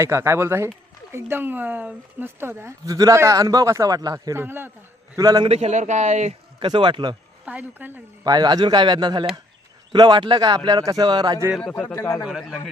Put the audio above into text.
ऐका, काय बोलत आहे? एकदम मस्त होता. तुला काय अनुभव कसा वाटला हा खेळून? चांगला होता. तुला लंगडी खेळल्यावर काय कसं वाटलं? पाय दुखायला लागले. पाय, अजून काय वेदना झाल्या? तुला वाटलं का आपल्याला कसं राज्य येईल, कसं कसं?